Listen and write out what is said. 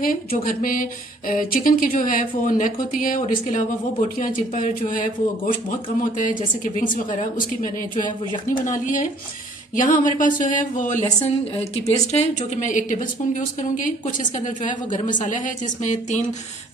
है जो घर में चिकन की जो है वो नेक होती है और इसके अलावा वो बोटियां जिन पर जो है वो गोश्त बहुत कम होता है, जैसे कि विंग्स वगैरह, उसकी मैंने जो है वो यखनी बना ली है। यहाँ हमारे पास जो है वो लहसुन की पेस्ट है जो कि मैं 1 टेबलस्पून यूज़ करूँगी। कुछ इसके अंदर जो है वो गरम मसाला है जिसमें 3